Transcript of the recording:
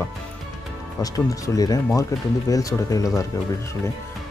First வந்துட்டு சொல்லிடுறேன், market வந்து வேல்ஸோட கையில் தான் இருக்குது அப்படின்னு சொல்லி.